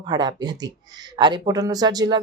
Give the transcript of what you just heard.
ભાડે આપી હતી. આ રિપોર્ટ અનુસાર જિલ્લા